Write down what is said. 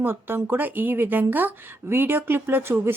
మొత్తం కూడా ఈ విధంగా వీడియో క్లిప్లో.